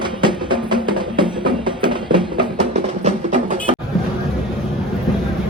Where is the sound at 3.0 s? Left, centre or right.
Right.